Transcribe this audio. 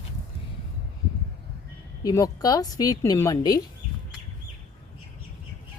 ఈ మొక్క స్వీట్ నిమ్మండి.